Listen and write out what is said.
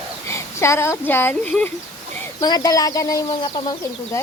Shout out dyan. Mga dalaga na yung mga pamangkin ko, guys.